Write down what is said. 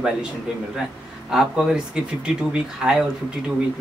Valuation पे मिल रहा है। आपको अगर इसकी 52 वीक हाई और 52 वीक।